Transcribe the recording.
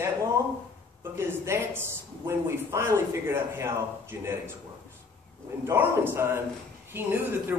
That long? Because that's when we finally figured out how genetics works. In Darwin's time, he knew that there